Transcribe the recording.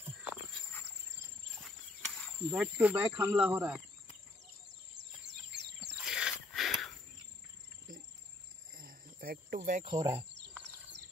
Back to back हमला हो रहा है, back to back हो रहा है।